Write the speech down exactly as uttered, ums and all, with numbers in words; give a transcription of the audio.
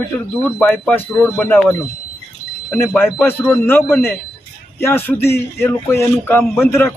દૂર bypass road બનાવવાનો અને બાયપાસ રોડ ન બને ત્યાં સુધી એ લોકો એનું કામ બંધ રાખવાનું.